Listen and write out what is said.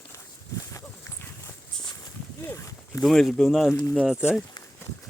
Думаєш, би вона на цей?